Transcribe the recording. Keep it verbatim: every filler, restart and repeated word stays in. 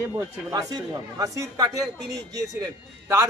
ফাঁসির ফাঁসির কাঠে তিনি গিয়েছিলেন। তার।